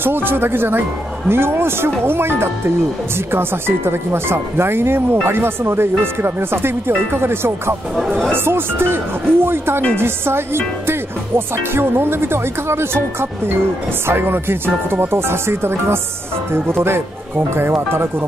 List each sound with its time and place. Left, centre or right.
0.0 s speech: right